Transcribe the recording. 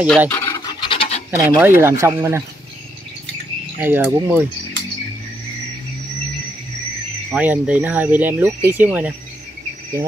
Gì đây? Cái này mới vừa làm xong rồi nè. 2G40. Ngoại hình thì nó hơi bị lem luốc tí xíu rồi nè.